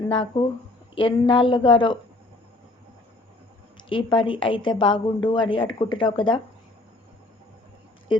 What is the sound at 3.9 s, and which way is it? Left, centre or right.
A woman's voice, centre.